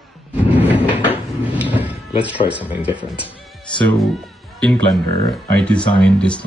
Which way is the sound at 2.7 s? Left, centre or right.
Centre.